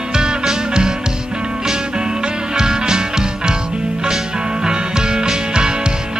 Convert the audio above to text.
(no speech)